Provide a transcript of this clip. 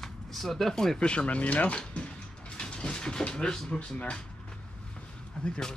So definitely a fisherman, you know? And there's some hooks in there. I think there was.